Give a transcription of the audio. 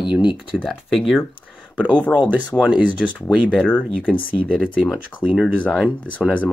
Unique to that figure. But overall, this one is just way better. You can see that it's a much cleaner design. This one has a